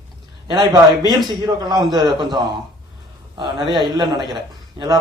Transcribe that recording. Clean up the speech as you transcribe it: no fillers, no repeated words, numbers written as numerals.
ஏன்னா இப்போ பிஎன்சி ஹீரோக்கள்லாம் வந்து கொஞ்சம் நிறைய இல்லைன்னு நினைக்கிறேன். எல்லாரும்.